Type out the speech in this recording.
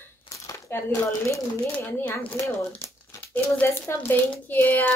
Cara de Loli, nem arde, nem Loli. Temos essa também, que é